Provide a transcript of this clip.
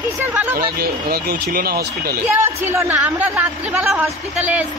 কিসের ভালোবাসি? ওরা কেউ ছিল না হসপিটালে? কেউ ছিল না। আমরা রাত্রিবেলা হসপিটালে।